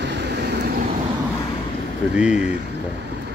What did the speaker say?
Fridna.